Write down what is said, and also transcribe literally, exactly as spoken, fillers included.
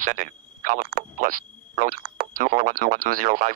Sending. Column. Plus. Row. Two four one two one two zero five.